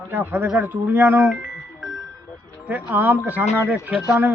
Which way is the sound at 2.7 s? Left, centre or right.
Right.